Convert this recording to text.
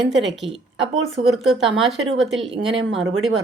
തിരക്കി. അപ്പോൾ സുഹൃത്ത് തമാശ രൂപത്തിൽ ഇങ്ങനെ മറുപടി.